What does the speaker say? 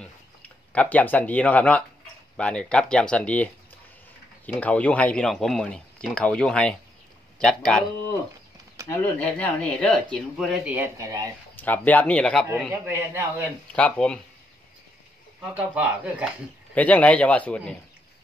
กับแกล้มชั้นดีเนาะครับเนาะ บาดนี้กับแกล้มชั้นดี กินข้าวอยู่ไฮ่พี่น้องผมมื้อนี้ กินข้าวอยู่ไฮ่ จัดการ โอ้ แนวรุ่นเฮ็ดแนวนี้เด้อ กินผู้ใดสิเฮ็ดก็ได้ ครับ แบบนี้แหละครับผม อย่าไปเฮ็ดแนวอื่น ครับผม เขาก็พอคือกัน เป็นจังไดจะว่าสูตรนี่